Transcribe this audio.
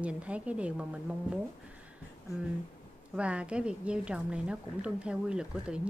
Nhìn thấy cái điều mà mình mong muốn. Và cái việc gieo trồng này nó cũng tuân theo quy luật của tự nhiên.